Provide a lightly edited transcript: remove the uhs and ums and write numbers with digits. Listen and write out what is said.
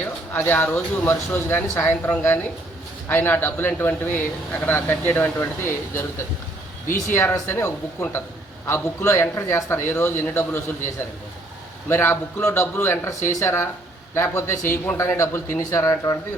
అది ఆ రోజు మరుసటి రోజు కానీ సాయంత్రం కానీ ఆయన ఆ డబ్బులు అటువంటివి అక్కడ కట్టేయడం అటువంటిది జరుగుతుంది. BCRS అని ఒక బుక్ ఉంటుంది. ఆ బుక్లో ఎంటర్ చేస్తారు ఏ రోజు ఎన్ని డబ్బులు వసూలు చేశారండి. మరి ఆ బుక్లో డబ్బులు ఎంటర్ చేశారా లేకపోతే చేయకుండానే డబ్బులు తినేశారా అటువంటిది.